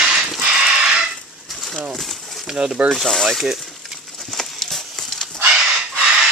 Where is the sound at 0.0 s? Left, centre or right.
Right.